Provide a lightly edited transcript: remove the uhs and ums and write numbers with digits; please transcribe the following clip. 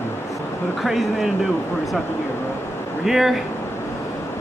What a crazy thing to do before we start the year, bro. We're here.